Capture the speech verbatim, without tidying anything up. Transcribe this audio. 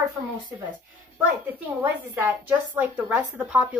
For most of us. But the thing was is that just like the rest of the population,